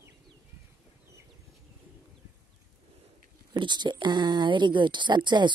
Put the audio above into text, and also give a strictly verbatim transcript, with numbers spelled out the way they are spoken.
பிடிச்சிட்டு. Very good, success.